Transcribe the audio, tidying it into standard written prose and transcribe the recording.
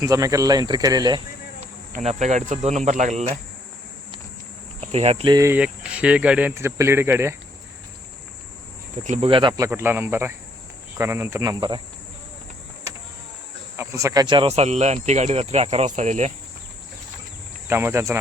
जमा केलेला, एंट्री केलेली आहे आणि आपल्या गाडीचा 2 नंबर लागलेला आहे. आता ह्यातली एक हे गाडी आहे आणि तिच्या पलीकडे गाडी आहे. त्यातलं बघूयात आपला कुठला नंबर आहे, कोणानंतर नंबर आहे. आपण सकाळी 4 वाजता आलेलो आहे आणि ती गाडी रात्री 11 वाजता आलेली आहे, त्यामुळे त्यांचा.